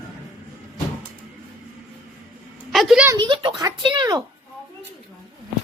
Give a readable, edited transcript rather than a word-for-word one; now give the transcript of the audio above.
아, 그럼 이것도 같이 눌러.